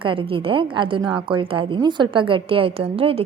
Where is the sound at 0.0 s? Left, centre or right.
Right.